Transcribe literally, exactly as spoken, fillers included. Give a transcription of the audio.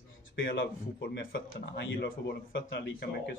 Spela fotboll med fötterna. Han gillar att få bollen på fötterna lika mycket.